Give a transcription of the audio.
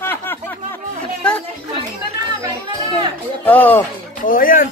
Oh, ayan.